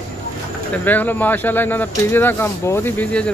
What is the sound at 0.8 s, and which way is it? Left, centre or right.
A man's voice, centre.